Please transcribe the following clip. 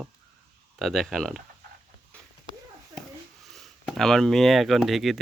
তা দেখানোর। আমার মেয়ে এখন ঢেকিতে।